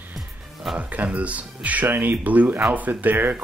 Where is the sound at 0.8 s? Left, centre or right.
Right.